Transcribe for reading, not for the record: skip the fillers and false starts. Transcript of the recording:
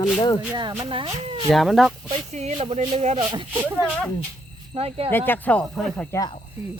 นำเด้อ อย่ามันนะ อย่ามันดอก ไปชี้เราบ่ได้เรือดอกน้อยแก้ว ได้จักสอบเพื่อเขาเจ้า สี่